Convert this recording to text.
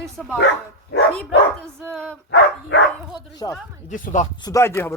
Собакою. Мій брат з його друзями. Сейчас, иди сюда. Сюда иди, говорю.